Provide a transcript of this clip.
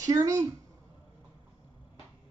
Tierney.